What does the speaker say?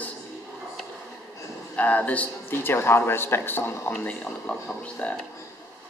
There's detailed hardware specs on the blog post there.